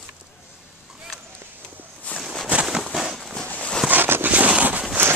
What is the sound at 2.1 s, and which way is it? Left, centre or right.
Walk, left.